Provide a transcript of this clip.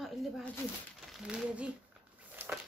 اللي بعديها هي دي.